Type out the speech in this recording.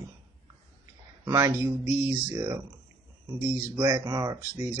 Mind you, these black marks, these